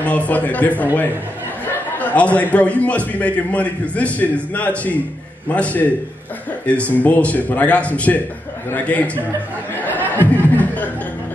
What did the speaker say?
Motherfucker a different way. I was like, bro, you must be making money because this shit is not cheap. My shit is some bullshit, but I got some shit that I gave to you.